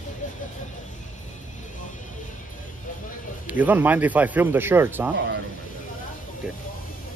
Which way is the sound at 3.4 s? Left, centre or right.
Centre.